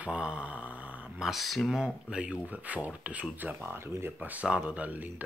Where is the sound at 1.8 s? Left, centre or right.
Centre.